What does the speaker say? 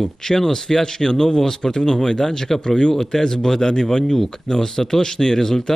Чин освячення нового спортивного майданчика провів отець Богдан Іванюк. На остаточний результат